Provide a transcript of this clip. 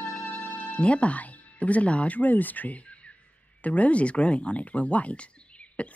Nearby there was a large rose tree. The roses growing on it were white, but